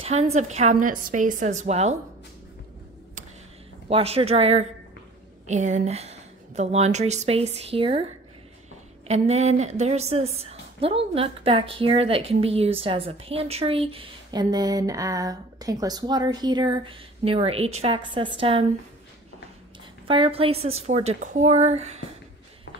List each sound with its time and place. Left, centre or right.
0.0 s a woman's voice: right
3.9 s a woman's voice: right
20.1 s a woman's voice: right